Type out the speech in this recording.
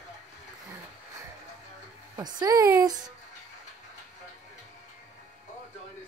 What's this?